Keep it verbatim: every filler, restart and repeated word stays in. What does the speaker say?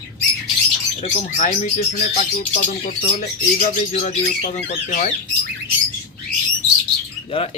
এরকম হাই মিউটেশনের পাখি উৎপাদন করতে হলে এইভাবেই জোড়া দিয়ে উৎপাদন করতে হয়। যারা।